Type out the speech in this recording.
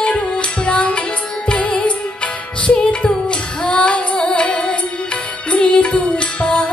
প্রান্তে সে তো হায় মৃদু।